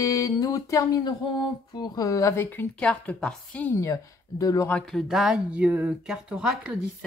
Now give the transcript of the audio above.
Et nous terminerons avec une carte par signe de l'oracle d'Aï, carte oracle 17.